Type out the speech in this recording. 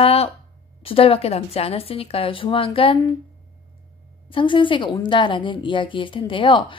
두 달밖에 남지 않았으니까요. 조만간 상승세가 온다라는 이야기일 텐데요.